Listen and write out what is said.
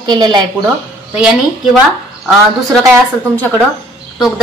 केलेला आहे पुढं, तर यांनी किंवा दुसरं काय असेल तुमच्याकडं टोकदार.